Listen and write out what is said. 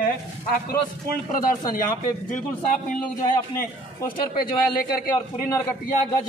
आक्रोशपूर्ण प्रदर्शन यहाँ पे बिल्कुल साफ इन लोग जो है अपने पोस्टर पे जो है लेकर के और पूरी नरकटियागंज।